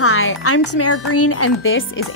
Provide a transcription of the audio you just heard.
Hi, I'm Tamara Green, and this is